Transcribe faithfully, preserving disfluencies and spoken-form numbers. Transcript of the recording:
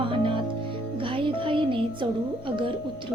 वाहनात घाईघाईने चढू अगर उतरू.